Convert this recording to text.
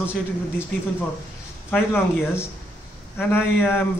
Associated with these people for 5 long years, and I am